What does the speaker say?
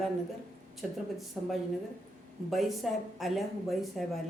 नगर, छत्रपती संभाजीनगर. बाईसाहेब आल्या हो बाईसाहेब आल्या.